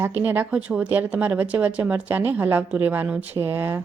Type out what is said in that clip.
ઢાંકીને રાખો છો ત્યારે તમારે વચ્ચે વચ્ચે મરચાંને હલાવતું રહેવાનું છે.